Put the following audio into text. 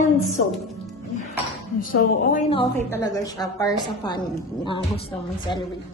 And soap. So, okay na okay talaga siya para sa family na gusto mag-celebrate.